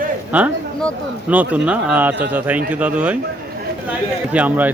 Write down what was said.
হ্যাঁ, নতুন। নতুন না? আচ্ছা আচ্ছা, thank you দাদু ভাই। দেখি আমরা।